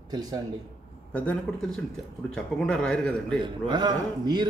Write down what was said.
తెలుసా అండి? పెద్ద కూడా తెలుసు. ఇప్పుడు చెప్పకుండా రాయరు కదండి. ఇప్పుడు మీరు.